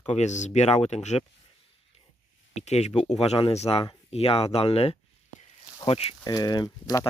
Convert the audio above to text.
Zbierały ten grzyb i kiedyś był uważany za jadalny, choć w latach